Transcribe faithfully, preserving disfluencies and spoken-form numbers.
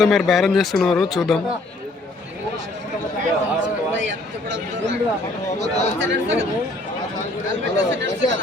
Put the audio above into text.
మరి బేరం చేస్తున్నారు, చూద్దాం.